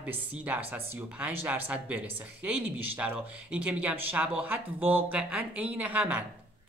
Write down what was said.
به 30%، 35% برسه، خیلی بیشتر. این که می‌گم شباهت، واقعا عین همن.